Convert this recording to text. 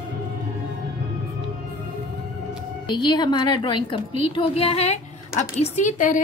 ये हमारा drawing complete हो गया है। अब इसी तरह।